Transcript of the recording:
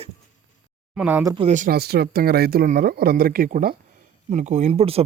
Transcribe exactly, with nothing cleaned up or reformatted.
మన ఆంధ్రప్రదేశ్ రాష్ట్ర వ్యాప్తంగా రైతులు ఉన్నారో వారందరికీ కూడా మనకు ఇన్పుట్.